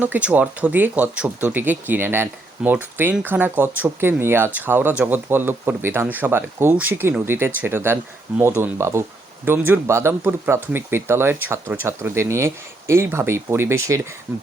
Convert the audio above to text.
কিছু অর্থ দিয়ে কচ্ছপ দুটিকে কিনে নেন। মোট 3খানা কচ্ছপকে নিয়ে আজ হাওড়া জগৎবল্লভপুর বিধানসভার কৌশিকী নদীতে ছেড়ে দেন মদনবাবু। ডোমজুড় বাদামপুর প্রাথমিক বিদ্যালয়ের ছাত্রছাত্রীদের নিয়ে এইভাবেই পরিবেশের।